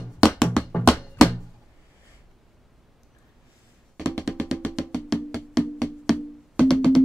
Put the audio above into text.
(no speech)